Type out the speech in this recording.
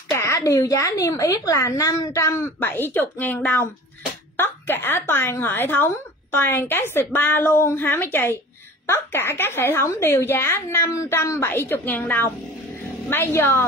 Cả đều giá niêm yết là 570.000 đồng. Tất cả toàn hệ thống, toàn các spa luôn hả mấy chị. Tất cả các hệ thống đều giá 570.000 đồng. Bây giờ.